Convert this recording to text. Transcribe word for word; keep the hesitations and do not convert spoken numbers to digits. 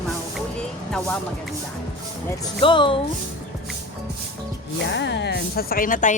Mahuhuli, nawa maganda. Let's go! Yan, sasakay na tayo.